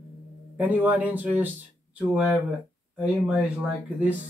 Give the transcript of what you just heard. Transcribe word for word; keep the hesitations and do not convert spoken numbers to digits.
Anyone interested to have an image like this?